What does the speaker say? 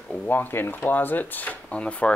Walk-in closet on the far